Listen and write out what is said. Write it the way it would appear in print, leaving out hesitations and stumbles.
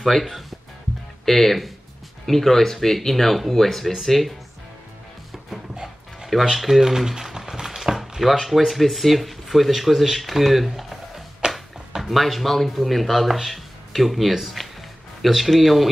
Feito é micro USB e não USB-C. Eu acho que o USB-C foi das coisas que mais mal implementadas que eu conheço. Eles queriam